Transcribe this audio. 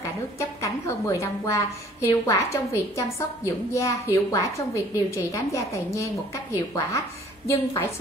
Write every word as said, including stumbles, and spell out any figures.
Cả nước chấp cánh hơn mười năm qua, hiệu quả trong việc chăm sóc dưỡng da, hiệu quả trong việc điều trị đám da tàn nhang một cách hiệu quả, nhưng phải.